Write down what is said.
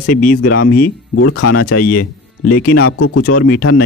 से 20 ग्राम ही गुड़ खाना चाहिए, लेकिन आपको कुछ और मीठा।